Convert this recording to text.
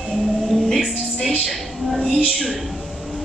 Next station, Yishun.